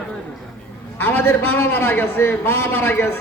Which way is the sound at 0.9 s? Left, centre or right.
Left.